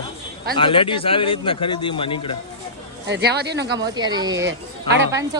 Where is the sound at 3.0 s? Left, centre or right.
Right.